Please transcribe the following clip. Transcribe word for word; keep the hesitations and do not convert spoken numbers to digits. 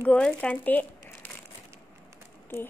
Gold, cantik. Okey.